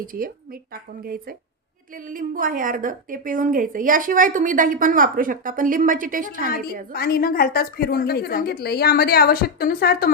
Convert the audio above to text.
मीठ टाकून घ्यायचं. घेतलेलं लिंबू आहे अर्ध, ते पिळून घ्यायचं. याशिवाय तुम्ही दही पण वापरू शकता, पण लिंबाची टेस्ट छान येते. पाणी न घालताच फिरून घ्यायचं. घेतलं. यामध्ये आवश्यकतेनुसार.